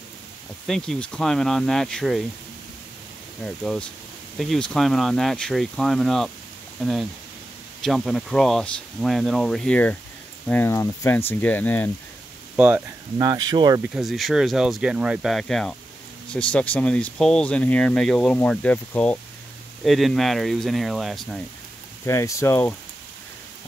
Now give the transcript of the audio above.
I think he was climbing on that tree. There it goes. I think he was climbing on that tree, climbing up, and then jumping across, landing over here, landing on the fence and getting in. But I'm not sure because he sure as hell is getting right back out. So I stuck some of these poles in here and make it a little more difficult. It didn't matter. He was in here last night. Okay, so